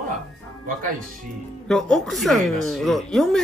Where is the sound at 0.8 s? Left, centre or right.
Right.